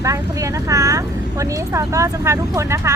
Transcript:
By Korea นะคะ วันนี้ซอก็จะพาทุกคนนะคะ